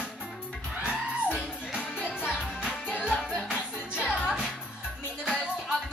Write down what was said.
Sing, get down, get up and jump.